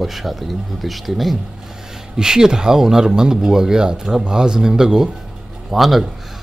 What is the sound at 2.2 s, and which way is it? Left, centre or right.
A man's voice, centre.